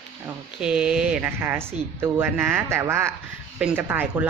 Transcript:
โอเคนะคะสี่ตัวนะ แต่ว่าเป็นกระต่ายคนละ